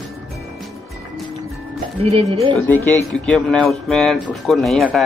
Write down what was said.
धीरे धीरे। तो देखिए, क्योंकि हमने उसमें उसको नहीं हटाया।